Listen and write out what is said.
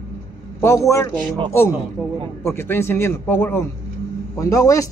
Power on, porque estoy encendiendo, power on. Cuando hago esto,